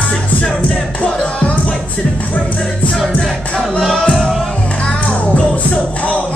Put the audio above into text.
Turn that butter, white to the gray, let it turn that color. Go so hard.